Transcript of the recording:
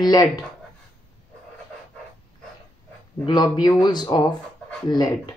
Lead, globules of lead.